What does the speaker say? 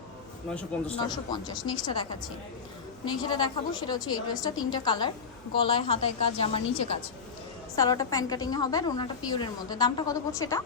950 টাকা। 950। নেক্সটটা দেখাচ্ছি। নেক্সট যেটা দেখাবো সেটা হচ্ছে এই ড্রেসটা, তিনটা কালার, গলায় হাতায় কাজ, জামার নিচে কাজ, সালোয়ারটা প্যান্ট কাটিংয়ে হবে আর ওনাটা পিওরের মধ্যে। দামটা কত পড়ছে এটা?